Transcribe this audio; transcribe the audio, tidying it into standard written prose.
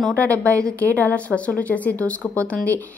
175K dollars వసూలు చేసి దూసుకుపోతుంది.